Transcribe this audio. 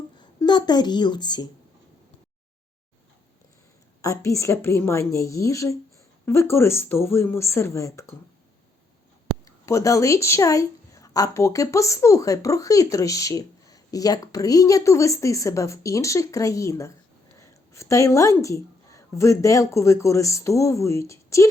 На тарілці. А після приймання їжі використовуємо серветку. Подали чай, а поки послухай про хитрощі, як прийнято вести себе в інших країнах. В Таїланді виделку використовують тільки.